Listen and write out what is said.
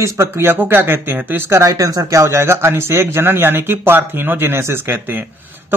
इस प्रक्रिया को क्या कहते हैं? तो इसका राइट आंसर क्या हो जाएगा? अनिषेक जनन यानी कि पार्थेनोजेनेसिस कहते हैं। तो